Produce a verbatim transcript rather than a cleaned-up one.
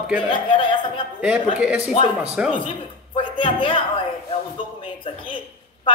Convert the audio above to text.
Porque era, era essa a minha dúvida. É, porque essa informação... Olha, inclusive, foi, tem até é, os documentos aqui.